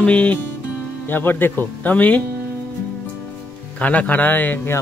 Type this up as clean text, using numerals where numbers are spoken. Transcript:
Tommy यहाँ पर देखो, टॉमी खाना खा रहा है यहाँ।